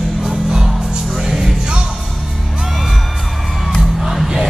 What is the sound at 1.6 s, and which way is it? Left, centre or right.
Music, centre.